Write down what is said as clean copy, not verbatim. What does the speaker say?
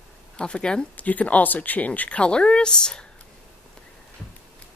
Off again. You can also change colors.